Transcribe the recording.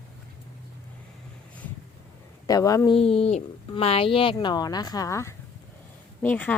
แต่ว่ามีไม้แยกหน่อนะคะ นี่ค่ะ